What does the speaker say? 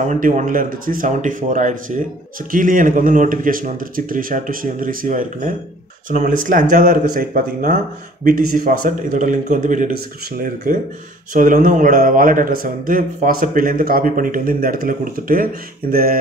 71 இருந்துச்சு, 74 ஆயிடுச்சு. ஸோ கீழே எனக்கு வந்து நோட்டிஃபிகேஷன் வந்துருச்சு, 3 ஷாட்டோஷி வந்து ரிசீவ் ஆயிருக்குன்னு. ஸோ நம்ம லிஸ்ட்டில் அஞ்சாவதாக இருக்க சைட் பார்த்தீங்கன்னா BTC faucet. இதோட லிங்க் வந்து வீடியோ டிஸ்கிரிப்ஷனில் இருக்குது. ஸோ அதில் வந்து உங்களோட வாலெட் அட்ரஸை வந்து ஃபாசட் பேலேருந்து காப்பி பண்ணிட்டு வந்து இந்த இடத்துல கொடுத்துட்டு இந்த